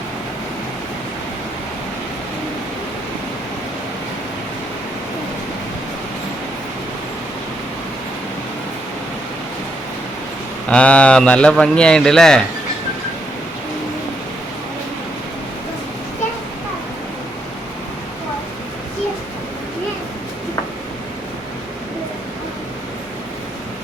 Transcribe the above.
ആ, നല്ല ഭംഗിയായിട്ടുണ്ട് അല്ലേ?